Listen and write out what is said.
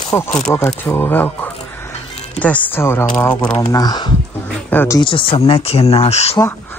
Koliko je bogati ovo veliko. 10 eura ova ogromna. Evo, džiče sam neke našla.